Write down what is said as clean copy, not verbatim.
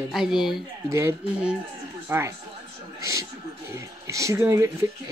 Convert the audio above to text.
I did. You did? Mm-hmm. Alright. Is she gonna get?